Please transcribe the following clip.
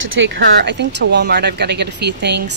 To take her, I think, to Walmart. I've got to get a few things.